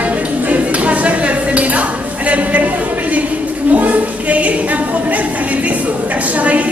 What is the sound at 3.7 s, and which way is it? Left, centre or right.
A woman's voice, right.